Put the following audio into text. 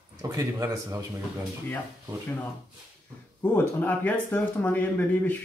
Okay, die Brennnessel habe ich mir gegönnt. Ja, gut. Genau. Gut, und ab jetzt dürfte man eben beliebig